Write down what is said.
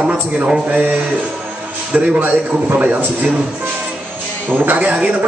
Salamat sa Ginoo kay diri wala ko gipabay-an si Jill. Kung kagi-agi na.